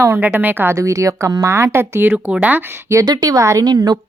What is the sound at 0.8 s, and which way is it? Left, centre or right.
Speech, right.